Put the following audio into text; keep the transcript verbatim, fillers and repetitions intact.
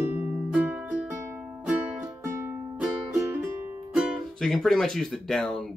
So you can pretty much use the down